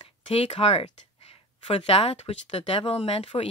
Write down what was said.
Take heart, for that which the devil meant for